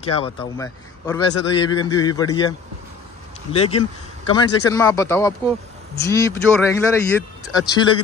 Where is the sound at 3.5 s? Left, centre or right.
Centre.